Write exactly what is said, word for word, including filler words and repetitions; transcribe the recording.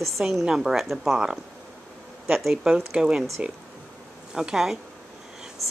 The same number at the bottom that they both go into. Okay?